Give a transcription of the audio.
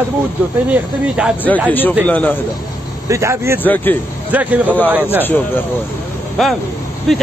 ودو طيني يخدم يتعب. زكي شوف لنا هنا. يتعب يدك. زكي زكي يخدم معك الناس. شوف يا خويا. فهمت؟